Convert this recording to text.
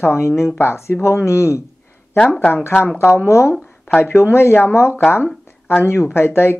2116 ၼီႈ ယၢမ်းၵၢင်ၶမ်ႈ 9 မူင်း ၽၢႆႇၽဵဝ်ႈမူၺ်ႉယႃႈမဝ်းၵမ် ဢၼ်ယူႇၽၢႆႇတႂ်ႈ